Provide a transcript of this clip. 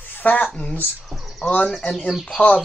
Fattens on an impoverished.